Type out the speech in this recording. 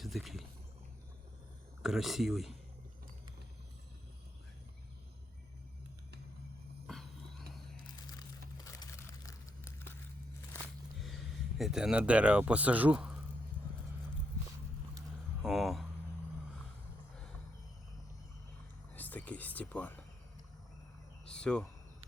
Такий красивий. Это я на дерево посажу. О. Ось такий Степан. Все.